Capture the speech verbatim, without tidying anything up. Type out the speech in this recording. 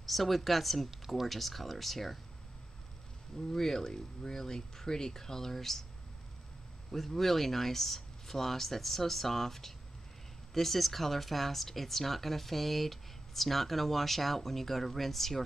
So we've got some gorgeous colors here. Really, really pretty colors with really nice floss that's so soft. This is Colorfast. It's not gonna fade. It's not gonna wash out when you go to rinse your